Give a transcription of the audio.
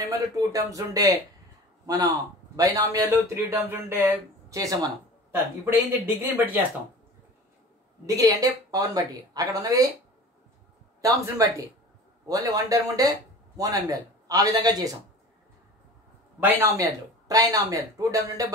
Two terms ఉంటే మనం binomial, three terms ఉంటే చేసాం మనం. ఇప్పుడు ఏంటి, డిగ్రీని బట్టి చేస్తాం. డిగ్రీ అంటే పవర్ని బట్టి, అక్కడ ఉన్నవి టర్మ్స్ని బట్టి. Only one term ఉంటే మోనామియల్, ఆ విధంగా చేసాం. Binomial, trinomial, two terms ఉంటే.